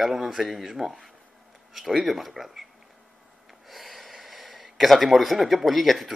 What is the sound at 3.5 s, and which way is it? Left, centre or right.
Gasp, centre.